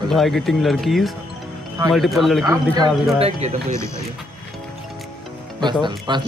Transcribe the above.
भाई getting लड़कीज, multiple लड़की दिखा भी रहा है। तुमको ये दिखाइए। दिखाओ।